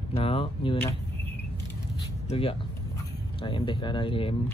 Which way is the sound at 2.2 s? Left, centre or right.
Centre.